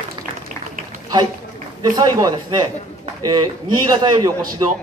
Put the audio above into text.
はい。で、最後はですね、新潟よりお越しの